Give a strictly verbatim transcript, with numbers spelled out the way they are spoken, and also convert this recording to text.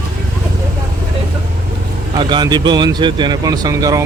આ ગાંધી ભવન છે, તેને પણ શણગારવામાં.